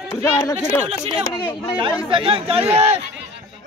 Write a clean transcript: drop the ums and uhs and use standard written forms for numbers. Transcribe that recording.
लक्ष ठेव. 40 सेकंद, 40.